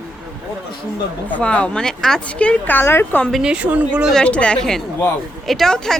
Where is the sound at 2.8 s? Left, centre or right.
Left.